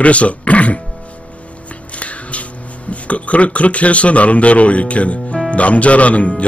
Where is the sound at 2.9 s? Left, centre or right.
Left.